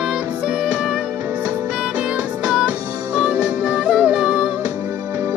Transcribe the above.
Tears have been used up on another love.